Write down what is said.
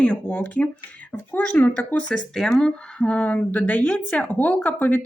Голки в кожну таку систему додається голка.